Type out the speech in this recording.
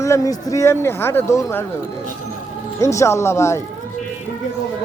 মিস্ত্রি এমনি হাটে দৌড় মারবে ইনশাআল্লাহ ভাই।